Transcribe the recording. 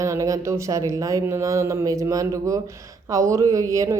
ನನಗಂತೂ ಹುಷಾರಿಲ್ಲ. ಇನ್ನು ನಾನು ನಮ್ಮ ಯಜಮಾನ್ರಿಗೂ ಅವರು ಏನು.